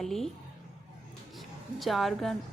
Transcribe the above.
Jargon.